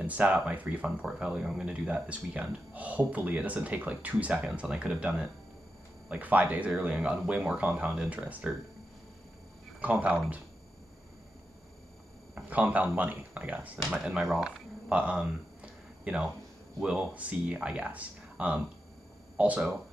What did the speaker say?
Set up my 3 fund portfolio. I'm going to do that this weekend. Hopefully it doesn't take like 2 seconds and I could have done it like 5 days early and gotten way more compound interest or compound money, I guess, in my Roth. But you know, we'll see, I guess. Also,